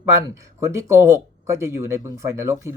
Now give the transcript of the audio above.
ปั้น คนที่โกหกก็จะอยู่ในบึงไฟนรกที่